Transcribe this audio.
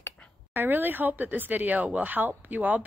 I really hope that this video will help you all.